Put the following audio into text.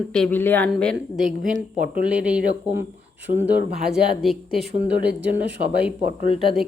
টেবিলে আনবেন, দেখবেন পটলের এইরকম সুন্দর ভাজা, দেখতে সুন্দরের জন্য সবাই পটলটা।